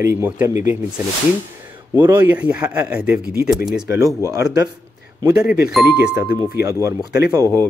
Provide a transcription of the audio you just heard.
مهتم به من سنتين ورايح يحقق أهداف جديدة بالنسبة له. وأردف: مدرب الخليج يستخدمه في أدوار مختلفة وهو.